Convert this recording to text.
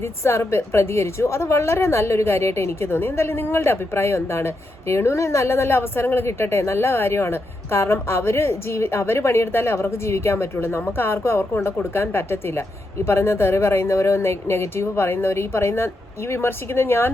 Sir പ്രതികരിച്ചു. അത് വളരെ നല്ലൊരു കാര്യമായിട്ട് എനിക്ക് തോന്നി. എന്തായാലും നിങ്ങളുടെ അഭിപ്രായം എന്താണ്? രേണുവിന് നല്ല നല്ല അവസരങ്ങൾ കിട്ടട്ടെ, നല്ല കാര്യമാണ്. കാരണം അവര് പണിയെടുത്താലേ അവർക്ക് ജീവിക്കാൻ പറ്റുള്ളൂ. നമുക്ക് ആർക്കും അവർക്ക് കൊണ്ട് കൊടുക്കാൻ പറ്റത്തില്ല. ഈ പറയുന്ന തെറി പറയുന്നവരോ നെഗറ്റീവ് പറയുന്നവരോ ഈ വിമർശിക്കുന്ന ഞാൻ.